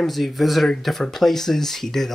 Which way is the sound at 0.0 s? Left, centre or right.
Centre.